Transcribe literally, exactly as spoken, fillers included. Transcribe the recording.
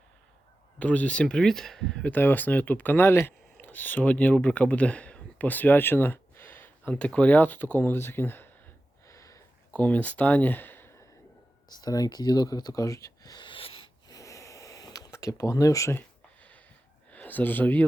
Друзі, всім привіт! Вітаю вас на YouTube каналі. Сьогодні рубрика буде посвячена антикваріату, такому десь як він, в якому він стані. Старенький дідок, як то кажуть. Таке погнивший, заржавілий.